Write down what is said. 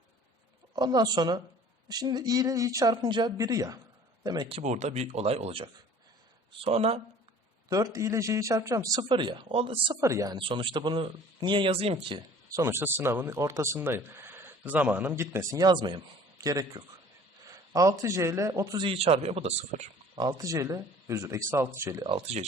Ondan sonra şimdi i ile i çarpınca 1 ya. Demek ki burada bir olay olacak. Sonra 4i ile j'yi çarpacağım 0 ya. O da 0 yani. Sonuçta bunu niye yazayım ki? Sonuçta sınavın ortasındayım. Zamanım gitmesin, yazmayayım. Gerek yok. 6j ile 30i'yi çarpıyor. Bu da 0. 6j ile özür eksi 6j ile 6j.